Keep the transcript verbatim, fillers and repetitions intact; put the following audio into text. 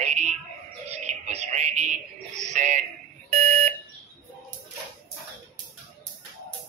Ready, skippers ready, set.